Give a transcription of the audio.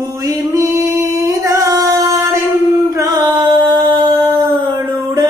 உயிர் நீதான் என்றால்.